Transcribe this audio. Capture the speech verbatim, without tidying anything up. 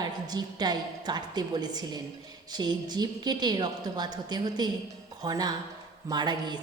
জিভটাই কাটতে বলেছিলেন। সেই জিভ কেটে রক্তপাত হতে হতে খনা মারা গিয়েছে।